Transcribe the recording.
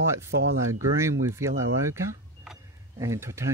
Light phthalo green with yellow ochre and titanium.